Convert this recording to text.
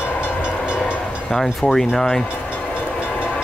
9:49.